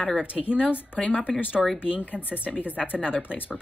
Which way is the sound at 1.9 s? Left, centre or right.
Left.